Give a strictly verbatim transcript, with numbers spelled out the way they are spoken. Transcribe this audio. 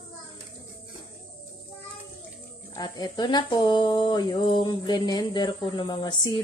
At ito na po yung blender ko ng mga sili.